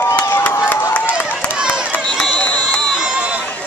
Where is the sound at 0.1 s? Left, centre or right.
Left.